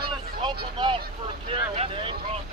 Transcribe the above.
Help them out for care, okay?